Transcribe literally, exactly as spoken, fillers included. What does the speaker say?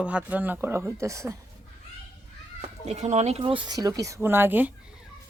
ভাত রান্না করা হইতেছে। এখানে অনেক রোজ ছিল কিছুক্ষণ আগে।